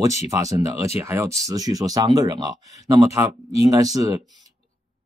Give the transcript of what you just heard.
起发生的，而且还要持续说3个人啊，那么它应该是。